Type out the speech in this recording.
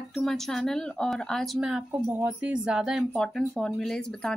To my channel. और आज मैं आपको बहुत ही ज़्यादा इम्पॉर्टेंट फॉर्मूलेज बताने।